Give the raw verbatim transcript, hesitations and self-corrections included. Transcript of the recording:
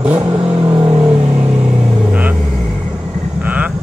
Hã? Hã?